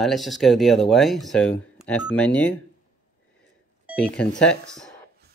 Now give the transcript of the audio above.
Let's just go the other way. So F menu, beacon text.